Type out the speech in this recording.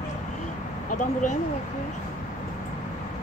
Adam buraya mı bakıyor?